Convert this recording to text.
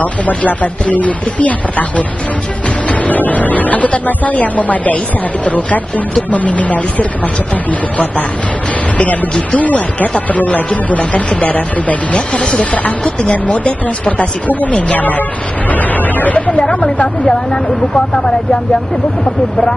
0,8 triliun rupiah per tahun. Angkutan massal yang memadai sangat diperlukan untuk meminimalisir kemacetan di ibu kota. Dengan begitu, warga tak perlu lagi menggunakan kendaraan pribadinya karena sudah terangkut dengan moda transportasi umum yang nyaman. Berkendara melintasi jalanan ibu kota pada jam-jam sibuk seperti.